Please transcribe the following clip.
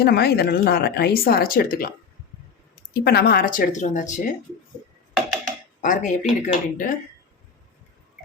நம்ம இதை நல்லா நைஸாக அரைச்சி எடுத்துக்கலாம். இப்போ நம்ம அரைச்சி எடுத்துகிட்டு வந்தாச்சு. பாருங்கள் எப்படி இருக்குது அப்படின்ட்டு.